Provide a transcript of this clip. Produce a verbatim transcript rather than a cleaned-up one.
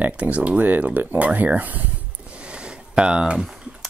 Connect things a little bit more here. Um,